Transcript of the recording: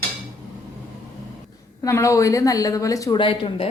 നമ്മൾ ഓയിൽ നല്ലതുപോലെ ചൂടായിട്ടുണ്ട്.